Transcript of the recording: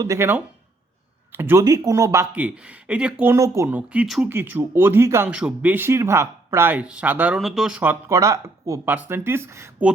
দেখে নাও, যদি কোনো বাক্যে এই যে কোনো কোনো, কিছু কিছু, অধিকাংশ, বেশিরভাগ, প্রায়, সাধারণত, শতকরা, পার্সেন্টেজ।